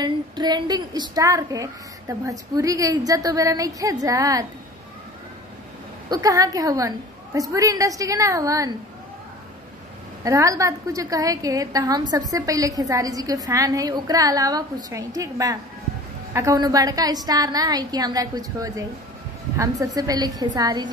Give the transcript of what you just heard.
Trending star के, तो भोजपुरी के इज्जत तो बेरा नहीं खे जात। वो कहाँ के हवन? भोजपुरी इंडस्ट्री के ना हवन। रहल बात कुछ कहे के, तो हम सबसे पहले खेसारी जी के फैन है, ओकरा अलावा कुछ नहीं, ठीक बा। आ कौनो बड़का स्टार ना है कि हमरा कुछ हो जाए। हम सबसे पहले खेसारी जी।